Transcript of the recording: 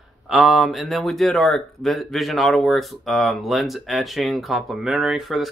And then we did our Vision Autoworx lens etching complimentary for this